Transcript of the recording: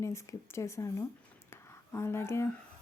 నేను స్కిప్ చేశాను. అలాగే.